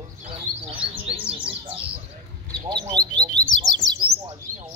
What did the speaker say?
Era um pouco, tem que levantar. Como é um cômodo só, tem bolinha.